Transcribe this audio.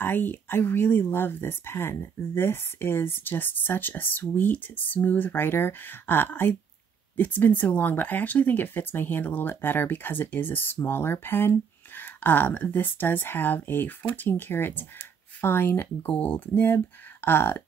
I really love this pen. This is just such a sweet, smooth writer. It's been so long, but I actually think it fits my hand a little bit better because it is a smaller pen. This does have a 14 karat fine gold nib.